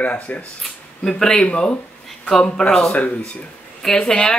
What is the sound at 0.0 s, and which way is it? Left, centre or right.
Speech, left.